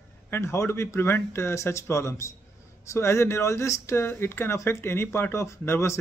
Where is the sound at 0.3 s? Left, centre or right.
Left.